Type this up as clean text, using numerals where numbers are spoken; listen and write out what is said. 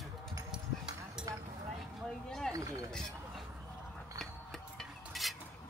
ចាប់ដៃថ្មីទៀត។